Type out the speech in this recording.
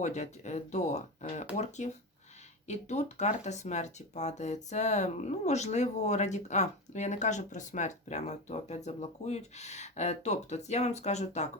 Ходять до орків. І тут карта смерті падає. Це, ну, можливо, ну, я не кажу про смерть прямо, то опять заблокують. Тобто, я вам скажу так,